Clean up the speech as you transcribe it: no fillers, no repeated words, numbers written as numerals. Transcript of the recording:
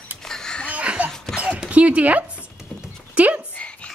Can you dance? Dance.